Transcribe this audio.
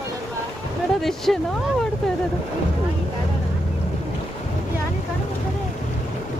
ನೋಡೋದು ಎಷ್ಟು ಚೆನ್ನಾಗಿ ಓಡ್ತಾ ಇದೆ ಅದು.